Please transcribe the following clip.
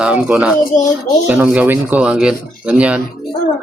Ko na ganun gawin ko, ganyan.